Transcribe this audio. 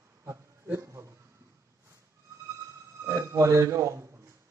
থাকতে হবে। এরপরে হলো অঙ্কন।